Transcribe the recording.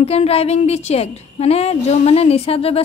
Driving be checked? ମାନେ ଯେଉଁମାନେ ନିଶାଦ୍ରବ୍ୟ।